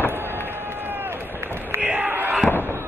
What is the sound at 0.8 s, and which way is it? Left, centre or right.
Rowboat, right.